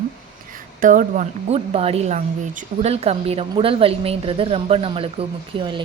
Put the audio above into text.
Third one, good body language. உடல் கம்பீரம், உடல் வலிமைன்றது ரொம்ப நம்மளுக்கு முக்கியம்.